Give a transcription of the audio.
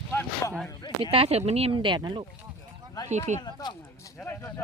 นะมิตาเถอะมานี่มันแดดนะลูก พี่พี่